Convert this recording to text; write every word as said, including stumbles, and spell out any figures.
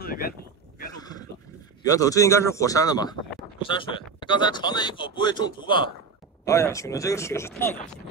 是源头，源头控制。源头，这应该是火山的吧？火山水。刚才尝了一口，不会中毒吧？哎呀，兄弟，这个水是烫的，兄弟。